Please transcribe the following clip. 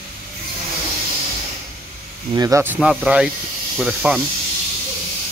Yeah, that's not right with a fan.